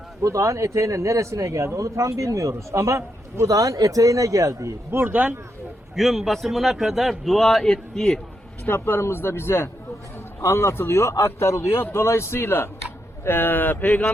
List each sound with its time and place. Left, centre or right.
0.2 s speech: right
4.9 s speech: right
5.1 s speech: right
6.0 s a man's voice: centre
8.6 s speech: left